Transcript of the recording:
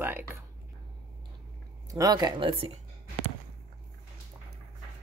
Like. Okay, let's see.